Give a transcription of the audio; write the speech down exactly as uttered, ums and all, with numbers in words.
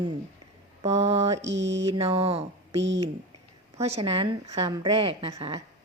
น ปออีนอ ปีน เพราะฉะนั้นคำแรกนะคะ